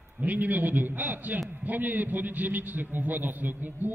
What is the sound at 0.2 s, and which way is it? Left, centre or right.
A man's voice, right.